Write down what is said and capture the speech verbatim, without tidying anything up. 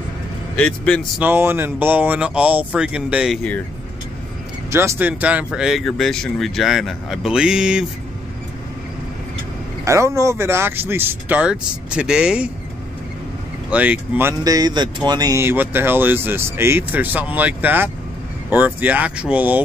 It's been snowing and blowing all friggin' day here. Just in time for Agribition Regina, I believe. I don't know if it actually starts today, like Monday the twenty, what the hell is this, eighth or something like that, or if the actual